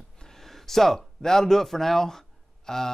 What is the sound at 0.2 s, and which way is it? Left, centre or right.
Speech, centre.